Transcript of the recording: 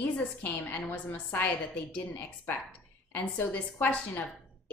Jesus came and was a Messiah that they didn't expect. And so this question of,